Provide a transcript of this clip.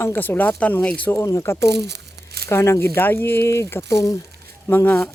Ang kasulatan, mga igsuon, nga katong kanang gidayeg katong mga.